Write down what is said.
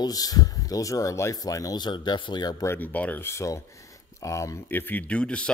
Those are our lifeline. Those are definitely our bread and butter. So if you do decide